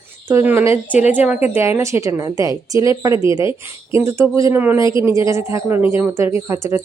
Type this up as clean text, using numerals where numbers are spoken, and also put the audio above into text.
তো মানে চেলে যে আমাকে দেয় না সেটা না, দেয়, চেলে পারে দিয়ে দেয়, কিন্তু তবু যেন মনে হয় কি নিজের কাছে থাকলো নিজের মতো আর কি খরচাটা।